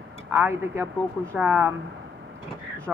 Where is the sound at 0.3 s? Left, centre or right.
Centre.